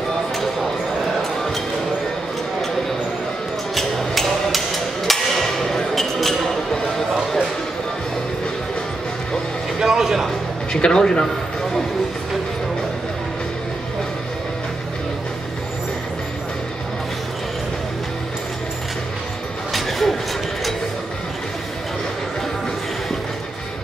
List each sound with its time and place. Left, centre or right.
3.7 s hammer: centre
9.8 s music: centre
10.7 s speech: left
19.7 s a sound: centre